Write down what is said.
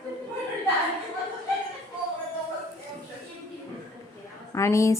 आणि.